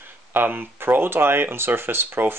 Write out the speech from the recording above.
Pro 3 und Surface Pro